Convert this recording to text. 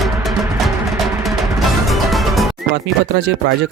बातमीपत्राचे प्रायोजक.